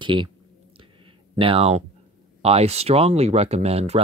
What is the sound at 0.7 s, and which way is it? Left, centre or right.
Clicking, centre.